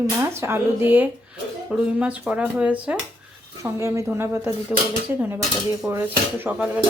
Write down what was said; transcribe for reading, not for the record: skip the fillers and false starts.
মাছ আলু দিয়ে রুই মাছ করা হয়েছে, সঙ্গে আমি ধনে পাতা দিতে বলেছি, ধনে পাতা দিয়ে করেছি। তো সকালবেলা।